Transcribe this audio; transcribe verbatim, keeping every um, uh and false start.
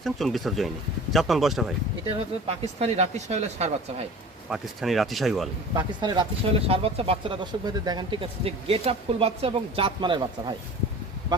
চলুন বিস্তারিত জেনে নিই। জাতমান বয়সটা ভাই? এটা হচ্ছে পাকিস্তানি রাতি সহেলের সার বাচ্চা ভাই। পাকিস্তানি রাতি শাহিওয়াল। পাকিস্তানি রাতি সহেলের সার বাচ্চা। বাচ্চারা দর্শক ভাইদের দেখেন, ঠিক আছে, যে গেট আপ ফুল বাচ্চা এবং জাত মানের বাচ্চা ভাই।